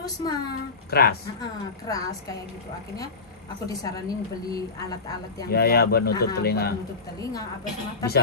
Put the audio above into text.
Mah. Keras. Keras kayak gitu. Akhirnya aku disaranin beli alat-alat yang Ya, buat nutup telinga. Buat nutup telinga apa semua. Bisa.